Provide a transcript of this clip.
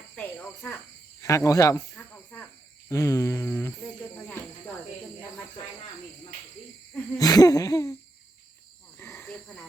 แตกออกซ้ หักเอาซ้ ำหักออกซ้ ำเลยจนพ่อใหญ่จ่อยก็จนได้มาเจ็บ เจ็บขนาด